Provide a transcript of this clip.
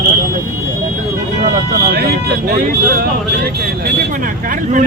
1,04,000.